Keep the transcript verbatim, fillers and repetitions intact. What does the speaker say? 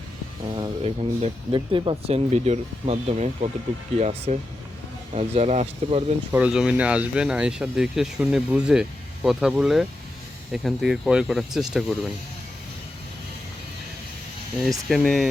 আর এখানে দেখতেই পাচ্ছেন ভিডিওর মাধ্যমে কতটুকু কি আছে। আর যারা আসতে পারবেন সরজমিনে আসবেন, আইসা দেখে শুনে বুঝে কথা বলে এখান থেকে ক্রয় করার চেষ্টা করবেন। স্ক্রিনে।